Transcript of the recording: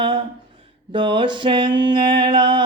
ദോഷങ്ങളാ.